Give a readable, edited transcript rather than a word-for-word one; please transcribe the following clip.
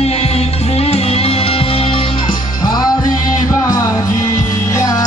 Hari bahagia.